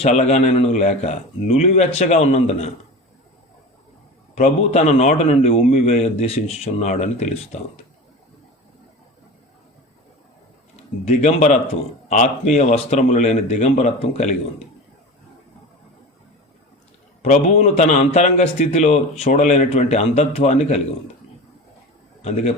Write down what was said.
చల్లగానైనను లేక నులివెచ్చగా ఉన్నందున ప్రభు తన నోట నుండి ఉమ్మివేయ ఉద్దేశించుచున్నాడని తెలుస్తూ ఉంది. దిగంబరత్వం, ఆత్మీయ వస్త్రములు లేని దిగంబరత్వం కలిగి ఉంది. ప్రభువును తన అంతరంగ స్థితిలో చూడలేనటువంటి అంధత్వాన్ని కలిగి ఉంది. అందుకే.